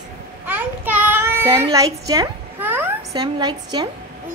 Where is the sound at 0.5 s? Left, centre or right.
Centre.